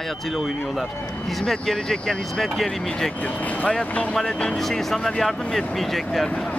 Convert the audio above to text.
Hayatıyla oynuyorlar. Hizmet gelecekken hizmet gelmeyecektir. Hayat normale döndüyse insanlar yardım etmeyeceklerdir.